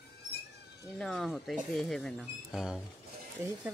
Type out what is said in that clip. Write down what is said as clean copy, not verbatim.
ई ना होतै देहे में ना। हाँ। यही सब।